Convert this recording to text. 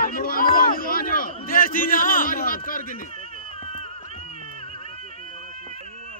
तेज थी ना। बात कर गिने।